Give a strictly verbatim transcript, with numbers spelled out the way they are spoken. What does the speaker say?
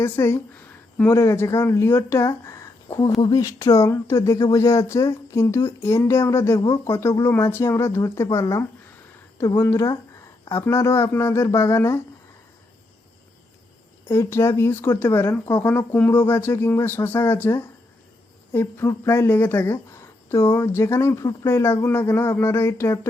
এসেই মরে গেছে, কারণ লিওরটা খুব খুবই স্ট্রং, তো দেখে বোঝা যাচ্ছে। কিন্তু এন্ডে আমরা দেখব কতগুলো মাছি আমরা ধরতে পারলাম। তো বন্ধুরা, আপনারাও আপনাদের বাগানে এই ট্র্যাপ ইউজ করতে পারেন। কখনো কুমড়ো গাছে কিংবা শসা গাছে এই ফ্রুট ফ্লাই লেগে থাকে, তো যেখানেই ফ্রুট ফ্লাই লাগুক না কেন আপনারা এই ট্র্যাপটা।